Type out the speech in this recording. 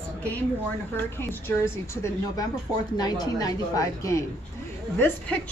Game-worn Hurricanes jersey to the November 4th, 1995 game. This picture.